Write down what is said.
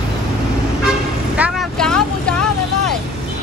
Đang làm chó, mua chó em ơi.